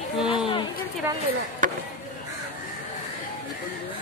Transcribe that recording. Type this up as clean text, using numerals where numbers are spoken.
किराणा.